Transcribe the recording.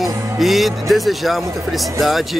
E desejar muita felicidade.